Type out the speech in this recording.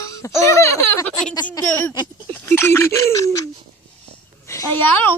It's Dookie. Hey, I don't.